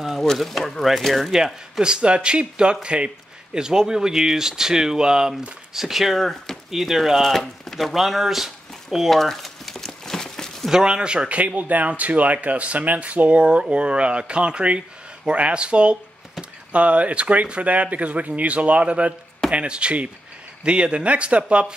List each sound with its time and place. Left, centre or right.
0.4 s speech: centre
1.3 s speech: centre
7.9 s speech: centre
9.2 s crumpling: centre
10.7 s speech: centre